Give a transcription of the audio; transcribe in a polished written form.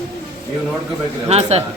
ನೀವು ನೋಡ್ಕೋಬೇಕ್ರಿ. ಹಾಂ ಸರ್.